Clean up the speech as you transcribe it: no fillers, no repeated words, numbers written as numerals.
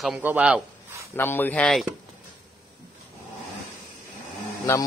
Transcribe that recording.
Không có bao. 52.